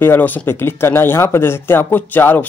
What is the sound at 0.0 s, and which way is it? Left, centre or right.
Speech, left.